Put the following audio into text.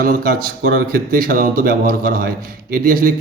কাজ করার ক্ষেত্রে সাধারণত ব্যবহার করা হয়। এটি আসলে।